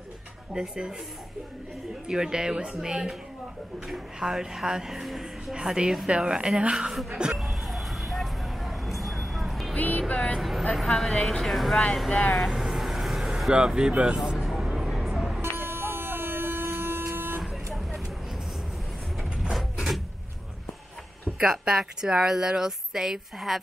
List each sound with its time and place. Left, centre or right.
0.5 s a woman's voice: centre
2.0 s a woman's voice: centre
6.0 s a sound: centre
9.8 s speech: left
10.7 s speech: centre
12.4 s vehicle: centre
13.5 s a sound: centre
15.5 s printer: right
17.1 s vehicle: right
19.5 s a sound: centre
21.4 s a woman's voice: centre